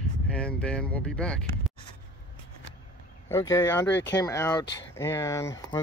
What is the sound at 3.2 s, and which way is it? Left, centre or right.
Speech, centre.